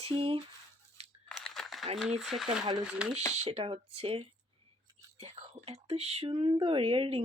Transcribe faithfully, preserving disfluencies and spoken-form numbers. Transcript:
আর নিয়েছি একটা ভালো জিনিস, সেটা হচ্ছে দেখো এত সুন্দর ইয়াররিং।